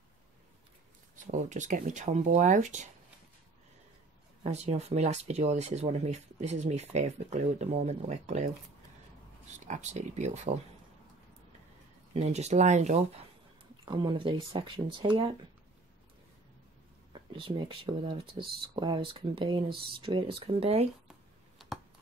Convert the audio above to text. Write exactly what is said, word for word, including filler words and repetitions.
So just get my Tombow out. As you know from my last video, this is one of my this is my favourite glue at the moment, the wet glue. It's absolutely beautiful. And then just line it up on one of these sections here. Just make sure that it's as square as can be and as straight as can be.